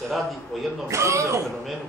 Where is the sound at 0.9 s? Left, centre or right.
Right.